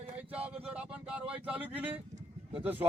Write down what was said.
यायच्या अगोदर आपण कारवाई चालू केली त्याचं.